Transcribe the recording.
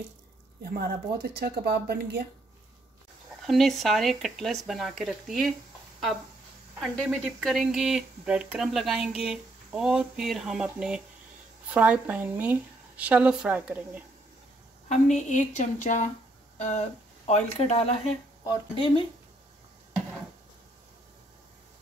हमारा बहुत अच्छा कबाब बन गया। हमने सारे कटलेट्स बना के रख दिए। अब अंडे में डिप करेंगे, ब्रेड क्रम्ब लगाएंगे और फिर हम अपने फ्राई पैन में शैलो फ्राई करेंगे। हमने एक चमचा ऑयल का डाला है और अंडे में।